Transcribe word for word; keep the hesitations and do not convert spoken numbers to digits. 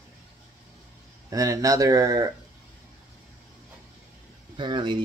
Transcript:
And then another, apparently.